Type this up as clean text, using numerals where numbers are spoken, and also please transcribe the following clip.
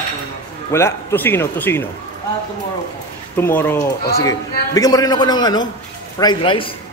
Wala? Tocino, tocino. Tomorrow po. Tomorrow. O sige. Bigyan mo rin ako ng ano, fried rice.